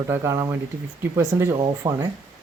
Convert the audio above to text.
കാണാൻ വേണ്ടിയിട്ട് 50% ഓഫാണ്.